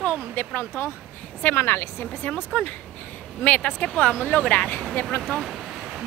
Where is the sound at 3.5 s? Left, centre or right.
Left.